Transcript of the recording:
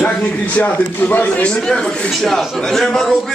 Як не кричати? Вас не треба кричати. Треба робити.